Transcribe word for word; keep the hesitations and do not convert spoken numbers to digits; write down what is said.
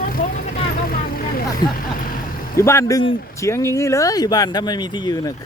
ผมก็ไม่กล้าเข้ามาเหมือนกันเลย อยู่บ้านดึงเฉียงอย่างนี้เลย อยู่บ้านถ้าไม่มีที่ยืนอ่ะ